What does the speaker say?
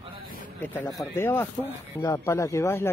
Esta es la parte de abajo. La pala que va es la